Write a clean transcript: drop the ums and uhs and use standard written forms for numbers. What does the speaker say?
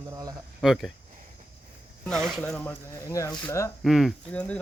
வந்துடும் அழகா. ஓகே. இன்னும் அவுக்கல, நம்மளுக்கு எங்கே அவுக்கல. இது வந்து.